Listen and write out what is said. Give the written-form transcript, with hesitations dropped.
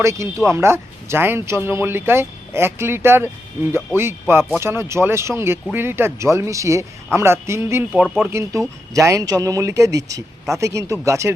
কিন্তু আমরা giant চন্দ্রমল্লিকায় 1 litre ওই পচানো জলের সঙ্গে 20 লিটার জল মিশিয়ে আমরা 3 দিন পর পর কিন্তু জায়েন্ট চন্দ্রমল্লিকায় দিচ্ছি। তাতে কিন্তু গাছের।